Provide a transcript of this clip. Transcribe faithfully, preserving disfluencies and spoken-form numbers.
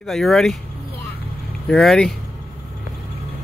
Are you ready? Yeah. You ready?